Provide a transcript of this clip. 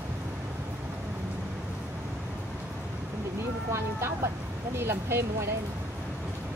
Mình định đi hôm qua nhưng cháu bận, nó đi làm thêm ở ngoài đây này.